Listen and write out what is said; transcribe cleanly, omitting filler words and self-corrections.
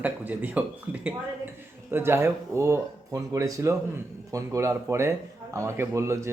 খুঁজে দিও। তো যাই হোক, ও ফোন করেছিল। ফোন করার পরে আমাকে বললো যে।